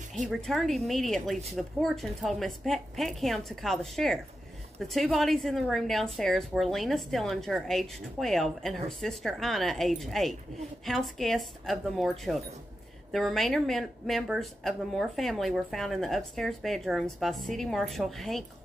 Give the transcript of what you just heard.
He returned immediately to the porch and told Miss Peckham to call the sheriff. The two bodies in the room downstairs were Lena Stillinger, age 12, and her sister Ina, age 8, house guests of the Moore children. The remaining members of the Moore family were found in the upstairs bedrooms by City Marshal Hank